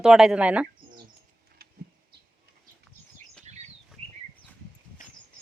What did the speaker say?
तोडायचं नाही ना?